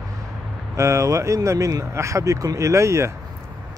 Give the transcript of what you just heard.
Ва инна мин ахабикум илайя.